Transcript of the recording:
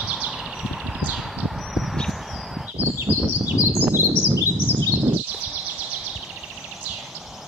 (no speech)